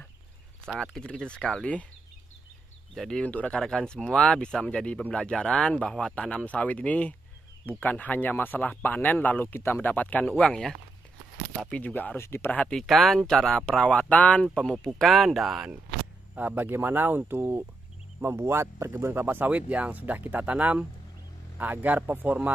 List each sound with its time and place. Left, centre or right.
0.9 s speech: centre
2.9 s speech: centre
3.3 s speech: left
3.5 s speech: centre; by 10.5 s left
10.5 s speech: centre
11.7 s speech: left
12.2 s speech: left
12.8 s speech: centre; by 14.5 s left
15.0 s speech: centre
16.3 s speech: right
19.2 s speech: right